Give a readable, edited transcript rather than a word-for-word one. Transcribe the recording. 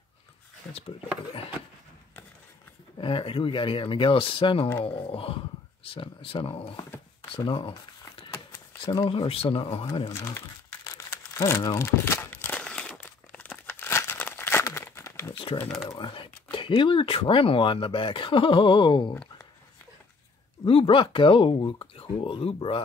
Let's put it over there. All right, who we got here? Miguel Sano. Sano. Sano. Sano or Sano? I don't know. I don't know. Let's try another one. Taylor Trammell on the back. Oh, Lou Brock. Oh, cool. Lou Brock.